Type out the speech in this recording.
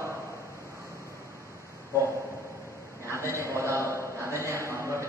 ഓ, ഞാൻ തന്നെ കോതാവ്, ഞാൻ തന്നെ.